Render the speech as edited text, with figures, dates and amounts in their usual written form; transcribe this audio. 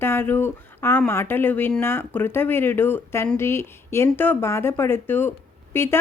ఆ మాటలు విన్న కృతవీర్యుడు తండ్రి ఎంతో బాధపడుతూ, పితా.